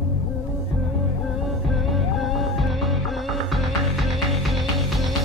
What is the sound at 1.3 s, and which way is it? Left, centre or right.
Music, centre.